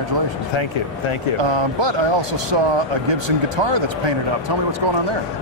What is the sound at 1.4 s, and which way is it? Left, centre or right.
Speech, right.